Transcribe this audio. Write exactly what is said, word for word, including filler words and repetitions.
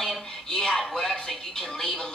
You had work so you can leave a